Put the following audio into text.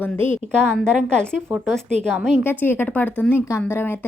ఉంది. ఇక అందరం కలిసి ఫొటోస్ దిగాము. ఇంకా చీకటి పడుతుంది. ఇంకా అందరం అయితే.